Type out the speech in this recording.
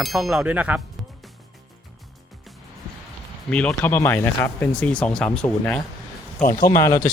ช่องเราด้วยนะครับ มีรถเข้ามาใหม่นะครับ เป็น C230 นะ ก่อนเข้ามาเราจะ